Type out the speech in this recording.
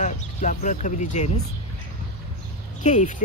Bırakabileceğiniz keyifli.